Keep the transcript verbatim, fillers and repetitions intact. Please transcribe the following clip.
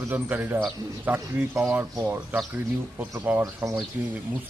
আবেদনকারীরা চাকরি পাওয়ার পর, চাকরি নিয়োগপত্র পাওয়ার সময়।